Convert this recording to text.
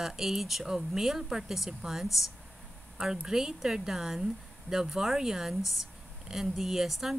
Age of male participants are greater than the variance and the standard.